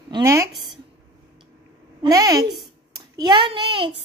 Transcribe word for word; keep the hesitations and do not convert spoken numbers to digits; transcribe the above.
Next. Next. Yeah, next.